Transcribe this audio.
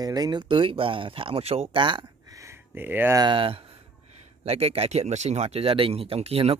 Lấy nước tưới và thả một số cá để lấy cái cải thiện và sinh hoạt cho gia đình. Thì trong kia nó.